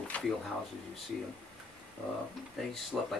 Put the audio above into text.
Field houses, you see them. They slept, I